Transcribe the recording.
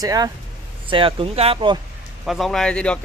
Sẽ xe cứng cáp rồi. Và dòng này thì được.